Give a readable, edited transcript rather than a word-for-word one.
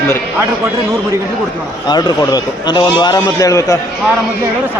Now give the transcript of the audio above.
ಮರಿ. ಆರ್ಡರ್ ಕೊಟ್ಟರೆ 100 ಮರಿ ಗಂಟೆ ಕೊಡ್ತೀವಿ ಅಣ್ಣ. ಆರ್ಡ್ರ್ ಕೊಡಬೇಕು ಅಂದರೆ ಒಂದು ವಾರ ಮೊದಲು ಹೇಳ್ಬೇಕಾ? ವಾರ ಮೊದಲು ಹೇಳಿದ್ರೆ.